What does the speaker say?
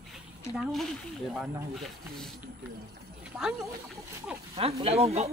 Daun. Dia panah juga. Banyak ulat gonggok. Ha? Ulat gonggok.